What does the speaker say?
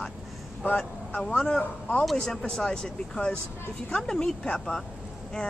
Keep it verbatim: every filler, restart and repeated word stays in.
But I want to always emphasize it because if you come to meet Peppa and